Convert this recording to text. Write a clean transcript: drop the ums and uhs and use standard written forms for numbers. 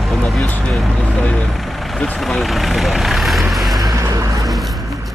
Bo nawierzchnię zostaje zdecydowanie zredukowana.